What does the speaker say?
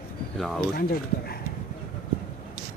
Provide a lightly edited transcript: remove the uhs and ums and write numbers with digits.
எல்லாம் அவுட். காஞ்சி விட்டு தரேன்.